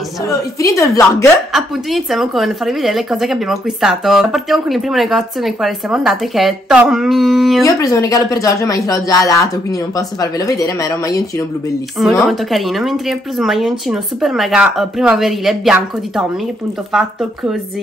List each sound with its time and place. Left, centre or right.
0.3 s speech: centre
1.5 s a woman's voice: centre
7.6 s speech: centre
12.0 s a woman's voice: centre